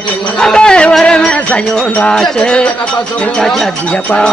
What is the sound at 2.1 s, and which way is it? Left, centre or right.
Speech, centre.